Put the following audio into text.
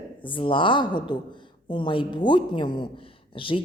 Злагоду у майбутньому житті.